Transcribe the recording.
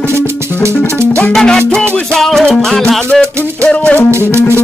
Kumbala tubu sao mala lo tuntorwo.